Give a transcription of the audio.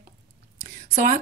So I